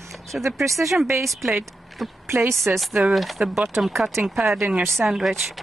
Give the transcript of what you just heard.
So the precision base plate places the bottom cutting pad in your sandwich.